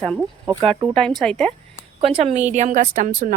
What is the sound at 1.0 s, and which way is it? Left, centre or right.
Speech, centre.